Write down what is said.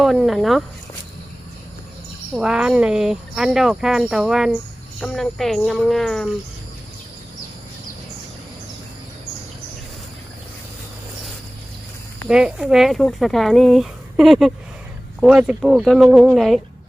ต้นน่ะเนาะ หว่านในอันดอกทานตะวันกำลังแต่งงามๆ แวะทุกสถานี กลัวสิปลูกต้นบักหุ่งได้